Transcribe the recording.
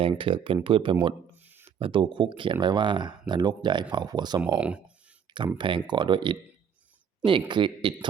งเถือกเป็นพืชไปหมด ประตูคุกเขียนไว้ว่า นรกใหญ่เผาหัวสมอง กำแพงก่อด้วยอิฐ นี่คืออิฐ